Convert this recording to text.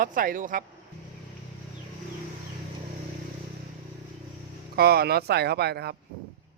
น็อตใส่ดูครับ ก็น็อตใส่เข้าไปนะครับ